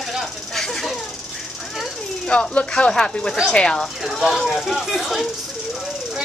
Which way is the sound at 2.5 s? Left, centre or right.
Centre.